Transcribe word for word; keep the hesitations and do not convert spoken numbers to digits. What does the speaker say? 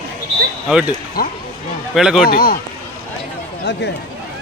Out. వీళ్ళకోటి. Okay.